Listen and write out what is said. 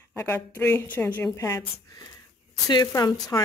I got 3 changing pads, 2 from